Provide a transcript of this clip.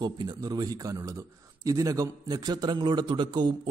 ടെലസ്കോപ്പിന് നിർവഹിക്കാനുള്ളത്. ഇതിനകം നക്ഷത്രങ്ങളുടെ തുടക്കവും.